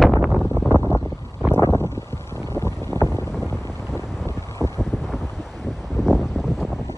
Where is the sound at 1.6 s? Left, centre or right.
Left.